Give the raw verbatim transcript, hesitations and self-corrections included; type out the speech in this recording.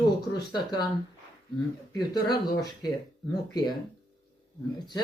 Цукру стакан, м, півтора ложки муки. Це